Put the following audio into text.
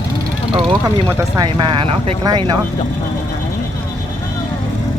โอ้เขามีมอเตอร์ไซค์มาเนาะใกล้ๆเนาะ ดอกไม้